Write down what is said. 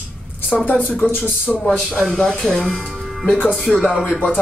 Sometimes we go through so much and that can make us feel that way, but